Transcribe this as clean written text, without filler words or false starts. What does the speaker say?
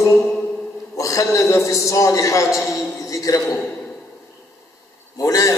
وخلد في الصالحات ذكركم. مولاي.